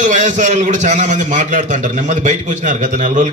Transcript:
వైఎస్ఆర్ వాళ్ళు కూడా చాలా మంది మాట్లాడుతుంటారు, నెమ్మది బయటకు వచ్చినారు గత నెల రోజుల.